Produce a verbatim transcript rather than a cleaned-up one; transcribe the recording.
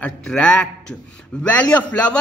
Attract. Valley of flower.